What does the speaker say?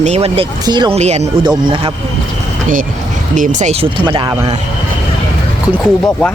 นี้วันเด็กที่โรงเรียนอุดมนะครับ นี่บีมใส่ชุดธรรมดามา คุณครูบอกว่า